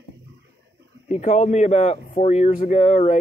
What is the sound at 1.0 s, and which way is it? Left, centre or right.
Speech, left.